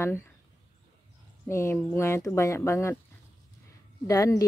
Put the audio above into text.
Nih bunganya tuh banyak banget. Dan di